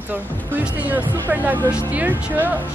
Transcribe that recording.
Ku ishte një super lagështirë që.